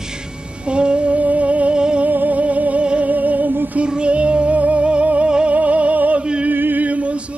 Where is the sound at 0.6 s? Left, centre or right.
Right.